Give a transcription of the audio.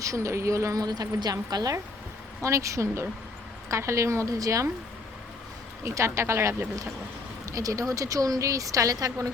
সুন্দর ইয়েলোর মধ্যে থাকবে জাম কালার, অনেক সুন্দর কাঁঠালের মধ্যে জাম। এই চারটা কালার অ্যাভেলেবেল থাকবে। এই যেটা হচ্ছে চন্ডি স্টাইলে থাকবে, অনেক।